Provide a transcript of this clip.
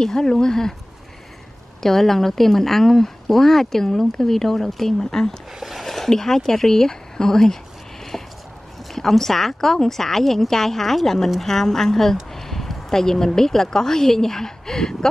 Gì hết luôn á ha. Trời ơi, lần đầu tiên mình ăn quá chừng luôn, cái video đầu tiên mình ăn đi hái cherry á. Ôi, ông xã có ông xã với anh trai hái là mình ham ăn hơn, tại vì mình biết là có về nhà có.